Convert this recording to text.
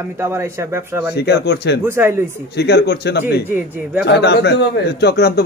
আমি তো আবার এসে ব্যবসা বাণিজ্য স্বীকার করছেন, গুছাই লইছি। স্বীকার করছেন আপনি? জি জি, ব্যবসা চক্রান্ত।